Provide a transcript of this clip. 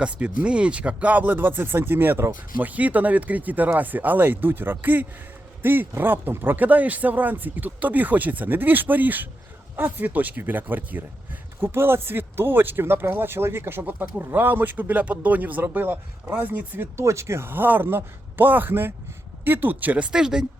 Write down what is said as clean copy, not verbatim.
Спідничка, кабли 20 сантиметрів, мохіто на відкритій терасі, але йдуть роки, ти раптом прокидаєшся вранці, і тут тобі хочеться не двіж Париж, а цвіточків біля квартири. Купила цвіточків, напрягла чоловіка, щоб от таку рамочку біля поддонів зробила, разні цвіточки, гарно, пахне. І тут через тиждень.